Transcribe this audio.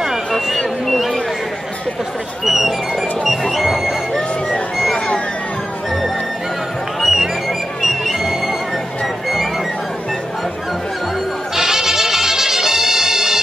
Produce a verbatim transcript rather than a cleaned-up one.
Els músics, els totes tres copes.